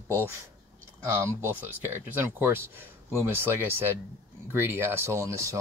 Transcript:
Both those characters. And of course, Loomis, like I said, greedy asshole in this film.